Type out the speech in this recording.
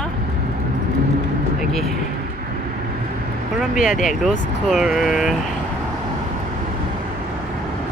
여기 콜롬비아 대학 로스쿨.